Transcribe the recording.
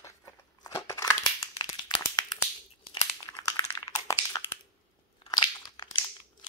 (no speech)